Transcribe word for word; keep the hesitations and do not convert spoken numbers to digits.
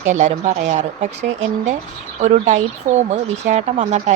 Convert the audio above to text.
എല്ലാവരും പറയാറ്. പക്ഷേ എന്റെ ഒരു ഡയറ്റ് ഫോം വിശാട്ടം വന്ന.